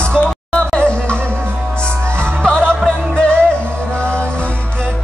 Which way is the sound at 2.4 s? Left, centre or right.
Centre.